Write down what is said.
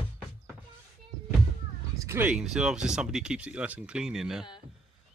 It's clean, so obviously somebody keeps it nice and clean in there. Yeah.